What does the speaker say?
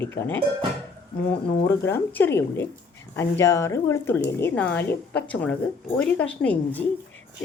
100 gram ചെറിയ ഉള്ളി, 5-6 വെളുത്തുള്ളി അല്ലി, 4 പച്ചമുളക്, ഒരു കഷ്ണം ഇഞ്ചി.